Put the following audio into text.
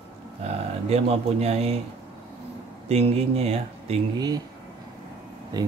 Nah, dia mempunyai tingginya ya, tinggi.